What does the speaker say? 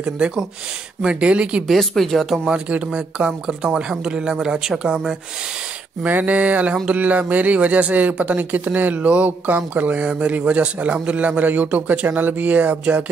लेकिन देखो मैं डेली की बेस पे ही जाता हूँ, मार्केट में काम करता हूँ। अल्हम्दुलिल्लाह मेरा अच्छा काम है। मैंने अल्हम्दुलिल्लाह मेरी वजह से पता नहीं कितने लोग काम कर रहे हैं मेरी वजह से। अल्हम्दुलिल्लाह मेरा यूट्यूब का चैनल भी है, आप जाके।